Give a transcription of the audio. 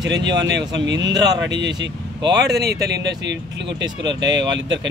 చిరంజీవి అన్నయ్య కోసం ఇంద్ర రెడీ చేసి కోడిదని ఇతని ఇండస్ట్రీ ఇట్లు కొట్టేసుకున్నారు వాళ్ళిద్దరు.